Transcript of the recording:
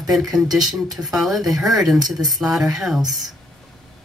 Been conditioned to follow the herd into the slaughterhouse.